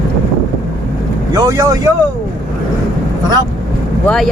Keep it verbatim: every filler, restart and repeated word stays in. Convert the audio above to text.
Yo, yo, yo! Sarap! Buhaya.